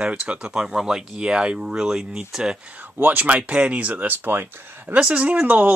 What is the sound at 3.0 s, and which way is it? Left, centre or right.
Speech, right.